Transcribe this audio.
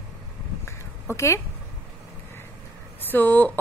Okay, so